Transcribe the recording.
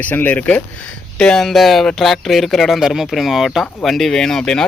இருக்குது. அந்த டிராக்டர் இருக்கிற இடம் தருமபுரி மாவட்டம். வண்டி வேணும் அப்படின்னா